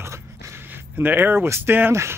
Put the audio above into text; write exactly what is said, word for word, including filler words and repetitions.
And the air was thin.